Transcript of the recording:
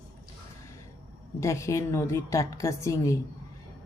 দেখেন নদীর টাটকা চিংড়ি।